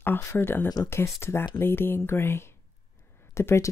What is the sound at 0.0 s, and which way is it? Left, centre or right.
Speech, left.